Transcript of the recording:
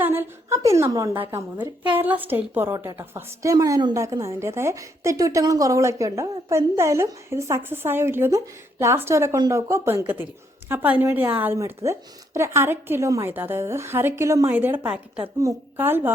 Channel. അപ്പോൾ ഇന്ന് നമ്മൾ ഉണ്ടാക്കാൻ പോകുന്ന ഒരു കേരള സ്റ്റൈൽ പൊറോട്ട കേട്ടോ. ഫസ്റ്റ് ടൈമാണ് ഞാൻ ഉണ്ടാക്കുന്നത്. അതിന്റേതായ തെറ്റുകുറ്റങ്ങളും കുറവുകളൊക്കെ ഉണ്ട്. അപ്പോൾ എന്തായാലും ഇത് സക്സസ് ആയോ ഇല്ലയോ എന്ന് ലാസ്റ്റ് വരെ കൊണ്ടുപോക്കുമോ, അപ്പോൾ നിങ്ങൾക്ക് തിരും. അപ്പോൾ അതിനുവേണ്ടി ഞാൻ ആദ്യം എടുത്തത് ഒരു 1/2 കിലോ മൈദ, അതായത് 1/2 കിലോ മൈദയുടെ പാക്കറ്റിനകത്ത് മുക്കാൽ